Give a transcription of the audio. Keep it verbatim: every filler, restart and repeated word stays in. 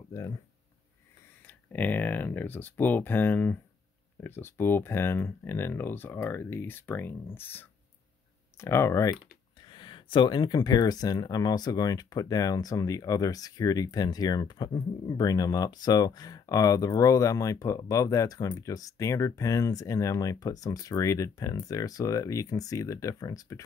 Then, and there's a spool pin, there's a spool pin, and then those are the springs. All right. So in comparison, I'm also going to put down some of the other security pins here and put, bring them up. So uh, the row that I might put above that's going to be just standard pins, and I might put some serrated pins there so that you can see the difference between.